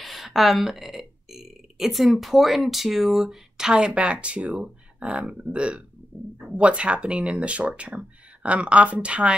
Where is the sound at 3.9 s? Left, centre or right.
Right.